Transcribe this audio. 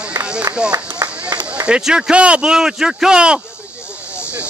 It's your call, Blue. It's your call.